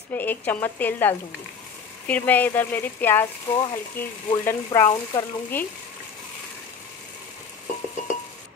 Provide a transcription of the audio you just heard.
इसमें 1 चम्मच तेल डाल दूँगी। फिर मैं इधर मेरी प्याज को हल्की गोल्डन ब्राउन कर लूँगी।